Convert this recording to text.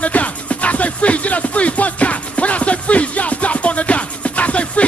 The dime. I say freeze, you just freeze one time. When I say freeze, y'all stop on the dime. I say freeze.